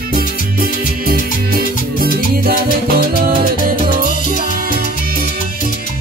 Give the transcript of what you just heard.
Vestida de color de rosa.